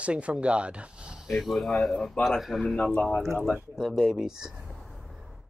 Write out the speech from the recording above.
Blessing from God. يقول هاي بركة من الله، هذا الله. The babies.